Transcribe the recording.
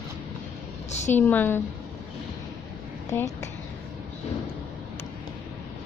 Xi măng, cát.